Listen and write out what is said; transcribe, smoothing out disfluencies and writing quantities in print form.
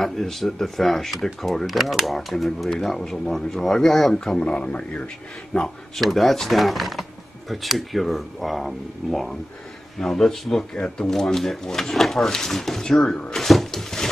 Is the fascia that coated that rock, and I believe that was a lung as well. I have them coming out of my ears. Now, so that's that particular lung. Now let's look at the one that was partially deteriorated.